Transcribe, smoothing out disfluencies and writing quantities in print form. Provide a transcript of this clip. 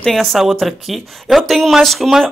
Tem essa outra aqui. Eu tenho mais que uma.